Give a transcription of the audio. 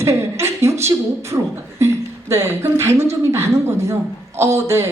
네, 65%. 네. 그럼 닮은 점이 많은 거네요. 네.